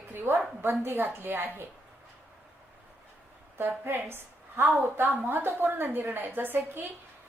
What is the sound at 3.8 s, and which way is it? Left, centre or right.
A woman's voice, right.